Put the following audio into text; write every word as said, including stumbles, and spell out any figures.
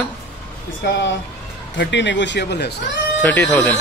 इसका thirty negotiable है sir. Thirty thousand.